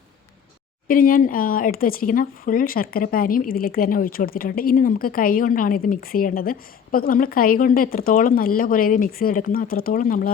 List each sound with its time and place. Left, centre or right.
0.9 s speech: left